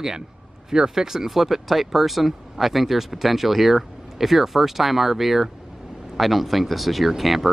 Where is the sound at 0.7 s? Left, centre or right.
Centre.